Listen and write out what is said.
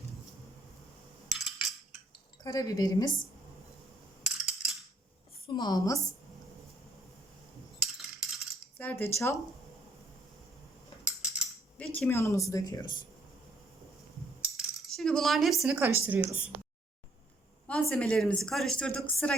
Karabiberimiz, sumağımız, zerdeçal ve kimyonumuzu döküyoruz. Şimdi bunların hepsini karıştırıyoruz. Malzemelerimizi karıştırdık. Sıra